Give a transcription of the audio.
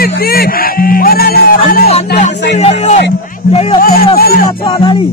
त्यही हो, सिधा छ अगाडि।